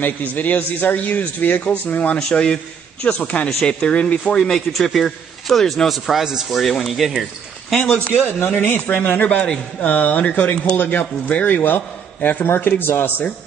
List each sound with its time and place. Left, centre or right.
0.0 s a man's voice: left
1.6 s a man's voice: left
4.4 s a man's voice: centre
7.7 s a man's voice: centre
8.1 s speech: left
8.9 s a man's voice: left